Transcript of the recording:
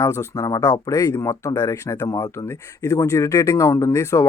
వస్తుంది అనమాట. అప్పుడే ఇది మొత్తం డైరెక్షన్ అయితే మారుతుంది. ఇది కొంచెం ఇరిటేటింగ్గా ఉంటుంది. సో.